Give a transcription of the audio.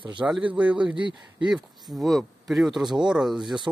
Страждалі від бойових дій, і в період розговору з'ясовуємо.